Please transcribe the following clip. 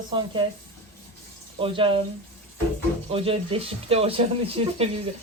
Son kez ocağı deşip de ocağın içini temizle.